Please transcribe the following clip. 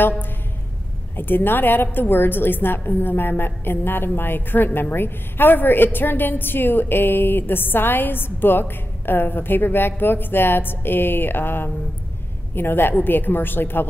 I did not add up the words, at least not in my current memory. However, it turned into the size book of a paperback book that that would be a commercially published.